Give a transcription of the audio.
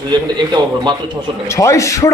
এটা অফার মাত্র 600 টাকা। 600।